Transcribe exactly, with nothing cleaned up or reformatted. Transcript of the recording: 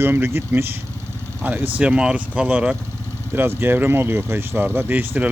Ömrü gitmiş. Hani ısıya maruz kalarak biraz gevreme oluyor kayışlarda. Değiştirelim.